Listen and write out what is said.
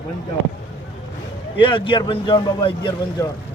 55, એ 1155 બાબા, 1155.